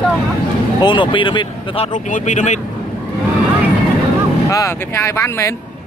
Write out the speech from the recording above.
អូនោះពីរ៉ាមីតទៅថតរូបជាមួយពីរ៉ាមីតអើគេផ្ញើអីវ៉ាន់មែន?